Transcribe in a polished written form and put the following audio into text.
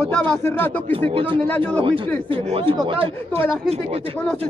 Notaba hace rato que se quedó en el año 2013. Y total, toda la gente que te conoce.